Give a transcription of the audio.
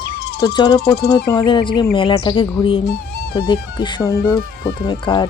তো চলো প্রথমে তোমাদের আজকে মেলাটাকে ঘুরিয়ে নিই। তো দেখো কি সুন্দর, প্রথমে কাঠ।